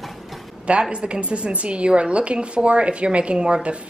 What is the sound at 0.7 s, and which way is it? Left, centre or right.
A woman's voice, right.